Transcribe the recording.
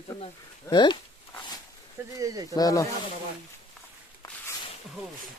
He? Lo, lo.